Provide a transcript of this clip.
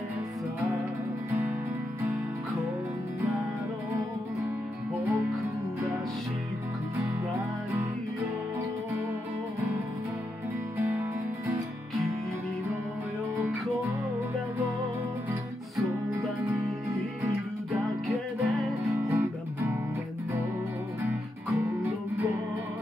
さ。こんなの僕らしくないよ。君の横顔そばにいるだけで、ほら胸の鼓動。